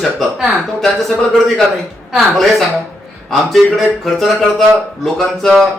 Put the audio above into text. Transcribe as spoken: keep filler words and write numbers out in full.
हा. शकतात, तर मग त्यांच्या सभेला गर्दी का नाही? हा. मला हे सांगा. आमच्या इकडे खर्च न करता लोकांचा.